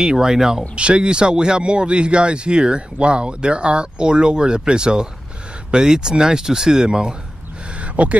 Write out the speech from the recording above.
Right now. Check this out. We have more of these guys here. Wow, they are all over the place. So, but it's nice to see them out. Okay.